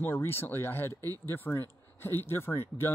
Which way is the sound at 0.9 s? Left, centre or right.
Right.